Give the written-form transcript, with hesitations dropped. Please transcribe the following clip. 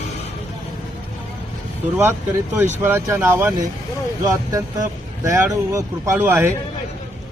सुरुवात करीतो ईश्वराच्या नावाने, जो अत्यंत दयाळू व कृपाळू आहे.